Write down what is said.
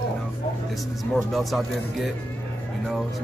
You know, it's more belts out there to get. You know, it's